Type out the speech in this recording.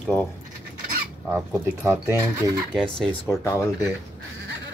तो आपको दिखाते हैं कि ये कैसे इसको टावल दे।